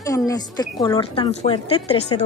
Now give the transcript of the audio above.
En este color tan fuerte, $13.